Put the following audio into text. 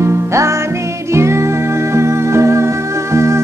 I need you.